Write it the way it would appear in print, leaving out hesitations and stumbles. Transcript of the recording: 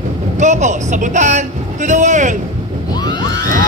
Coco Sabutan to the world!